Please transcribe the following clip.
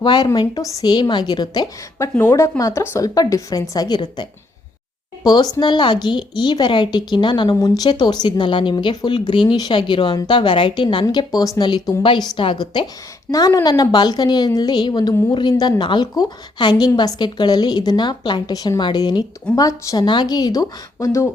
Requirement same ಆಗಿರುತ್ತೆ, but ನೋಡೋಕ್ಕೆ ಮಾತ್ರ ಸ್ವಲ್ಪ ಡಿಫ್ರೆನ್ಸ್ ಆಗಿರುತ್ತೆ. ಪರ್ಸ್ನಲ್ ಆಗಿ ಈ ವೆರೈಟಿಕಿನ್ನ ನಾನು ಮುಂಚೆ ತೋರಿಸಿದ್ನಲ್ಲ ನಿಮಗೆ, ಫುಲ್ ಗ್ರೀನಿಶ್ ಆಗಿರೋ ಅಂಥ ವೆರೈಟಿ ನನಗೆ ಪರ್ಸ್ನಲಿ ತುಂಬ ಇಷ್ಟ ಆಗುತ್ತೆ. ನಾನು ನನ್ನ ಬಾಲ್ಕನಿಯಲ್ಲಿ ಒಂದು 3ರಿಂದ 4 ಹ್ಯಾಂಗಿಂಗ್ ಬಾಸ್ಕೆಟ್ಗಳಲ್ಲಿ ಇದನ್ನು ಪ್ಲಾಂಟೇಷನ್ ಮಾಡಿದ್ದೀನಿ. ತುಂಬ ಚೆನ್ನಾಗಿ ಇದು ಒಂದು.